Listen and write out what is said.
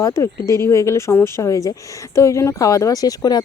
তো একটু দেরি হয়ে গেলে সমস্যা হয়ে যায়। তো ওই জন্য খাওয়া দাওয়া শেষ করে।